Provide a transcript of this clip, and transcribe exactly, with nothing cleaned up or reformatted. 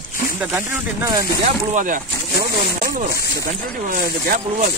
இந்த கண்டினியூட்டி என்ன, இந்த கேப் உழுவாதே, தொடர்ந்து வரும், தொடர்ந்து வரும். இந்த கண்டினியூட்டி, இந்த கேப் உழுவாது.